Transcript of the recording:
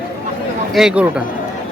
এই গরুটা।